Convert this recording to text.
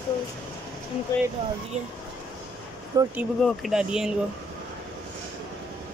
तो इनको ये डाल दिए, रोटी भिगो के डाली है इनको।